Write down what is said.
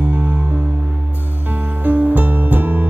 (no speech)